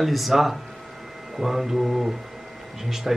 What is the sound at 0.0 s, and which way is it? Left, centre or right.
Speech, centre.